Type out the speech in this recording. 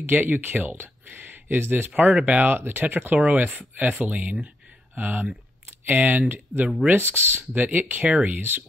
Get you killed is this part about the tetrachloroethylene and the risks that it carries.